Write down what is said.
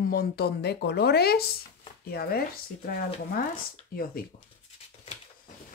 Un montón de colores y a ver si trae algo más y os digo.